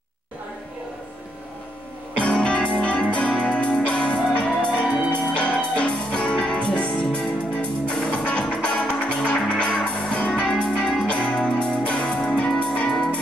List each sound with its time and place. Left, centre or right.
2.2 s music: left
11.1 s music: left